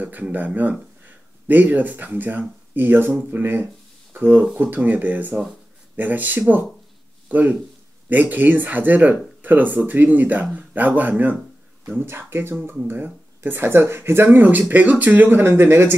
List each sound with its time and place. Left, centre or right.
0.0 s speech: right